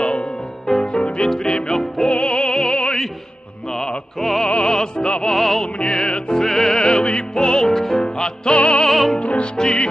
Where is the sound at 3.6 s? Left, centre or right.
Centre.